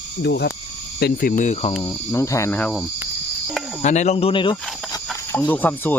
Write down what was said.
ดูครับ เป็นฝีมือของน้องแทนนะครับผม อันไหนลองดูหน่อยดู ลองดูความสวย